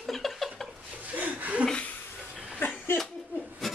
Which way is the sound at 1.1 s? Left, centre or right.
Right.